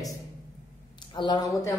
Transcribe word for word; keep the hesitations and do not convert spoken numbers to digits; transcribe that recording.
আল্লাহর রহমতে।